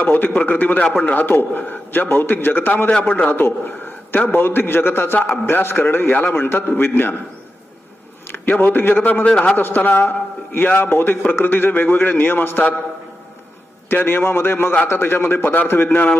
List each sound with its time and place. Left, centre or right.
0.0 s a man's voice: left
8.3 s a man's voice: left
13.9 s a man's voice: left